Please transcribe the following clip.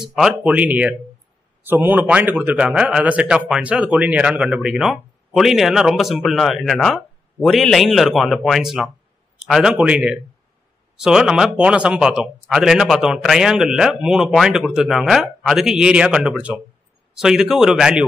Are collinear. So மூணு point கொடுத்துருக்காங்க, அதுதான் set of points. அது கொலினியரான்னு கண்டுபிடிக்கணும். கொலினியர்னா ரொம்ப சிம்பிள்னா என்னன்னா ஒரே லைன்ல இருக்கும் அந்த பாயிண்ட்ஸ்லாம், அதுதான் கொலினியர். ஸோ நம்ம போன சம் பார்த்தோம், அதுல என்ன பார்த்தோம், ட்ரையாங்கிள்ல மூணு பாயிண்ட் கொடுத்துருந்தாங்க, அதுக்கு ஏரியா கண்டுபிடிச்சோம். ஸோ இதுக்கு ஒரு வேல்யூ.